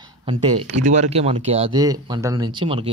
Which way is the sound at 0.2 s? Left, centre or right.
Centre.